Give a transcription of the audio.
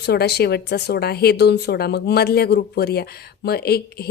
सोडा, शेवटचा सोडा, हे दोन सोडा, मग मधल्या ग्रुपवर या, मग एक.